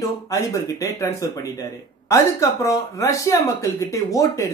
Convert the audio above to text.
அதிபர்கிட்ட transfer பண்ணிட்டாரு. அதுக்கப்புறம் Russia மக்கள் கிட்ட ஓட்டு.